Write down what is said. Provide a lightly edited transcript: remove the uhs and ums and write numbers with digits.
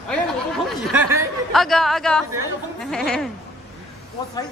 哎呀，我不碰你。二哥，二哥。我。